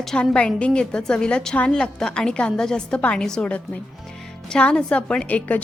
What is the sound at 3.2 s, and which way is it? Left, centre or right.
Speech, centre.